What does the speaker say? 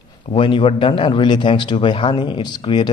When you are done, and really thanks to by Honey, it's created.